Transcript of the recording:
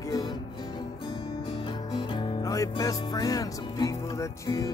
All your best friends are people that you